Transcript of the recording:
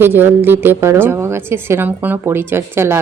জল দিতে পারো। জবা গাছে সেরম কোনো পরিচর্যা লাগে।